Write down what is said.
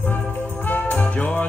George.